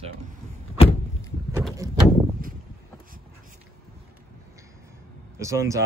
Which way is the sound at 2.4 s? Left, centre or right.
Right.